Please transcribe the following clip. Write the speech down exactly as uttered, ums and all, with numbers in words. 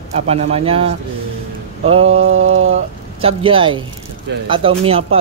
Apa namanya? Eh, capjay atau mie apa.